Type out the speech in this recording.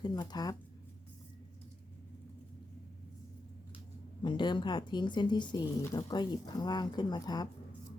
ขึ้นมาทับ เหมือนเดิมค่ะทิ้งเส้นที่4แล้วก็หยิบข้างล่างขึ้นมาทับ